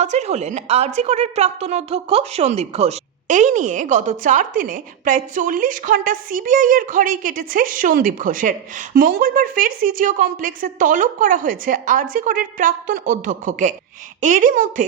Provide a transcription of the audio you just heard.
হাজির হলেন আরজিকরের প্রাক্তন অধ্যক্ষ সন্দীপ ঘোষ। এই নিয়ে গত 4 দিনে প্রায় 40 ঘন্টা সিবিআই এর ঘরেই কেটেছে সন্দীপ ঘোষের। মঙ্গলবার ফের সিজিও কমপ্লেক্সে তলব করা হয়েছে আরজিকরের প্রাক্তন অধ্যক্ষকে। এরই মধ্যে।